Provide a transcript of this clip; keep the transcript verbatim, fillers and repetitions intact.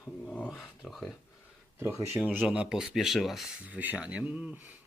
No, trochę, trochę się żona pospieszyła z wysianiem.